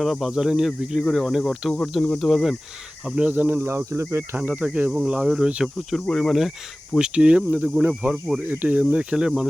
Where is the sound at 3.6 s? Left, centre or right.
Right.